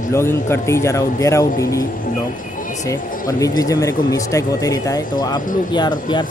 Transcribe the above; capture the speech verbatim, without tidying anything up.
Blogging करते ही जा रहा हूँ, दे रहा हूँ डेली ब्लॉग से, और बीच बीच में मेरे को मिस्टेक होते रहता है। तो आप लोग यार प्यार।